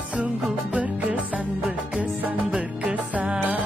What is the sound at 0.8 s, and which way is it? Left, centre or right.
Music, right.